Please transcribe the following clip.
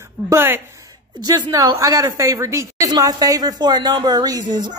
But just know I got a favorite deacon. It's my favorite for a number of reasons.